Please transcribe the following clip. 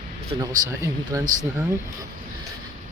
Ito na ako sa entrance ng